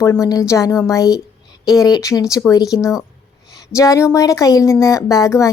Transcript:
ഇപ്പോൾ മുന്നിൽ ജാനു അമ്മായി ഏറെ ക്ഷീണിച്ചു പോയിരിക്കുന്നു. ജാനു അമ്മായിയുടെ കയ്യിൽ നിന്ന് ബാഗ് വാങ്ങി.